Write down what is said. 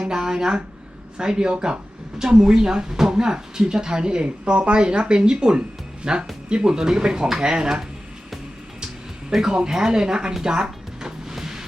งดานะ ไซส์เดียวกับเจ้ามุ้ยนะกองหน้าทีมชาติไทยนี่เอง ต่อไปนะเป็นญี่ปุ่นนะ ญี่ปุ่นตัวนี้ก็เป็นของแท้นะ เป็นของแท้เลยนะ Adidas.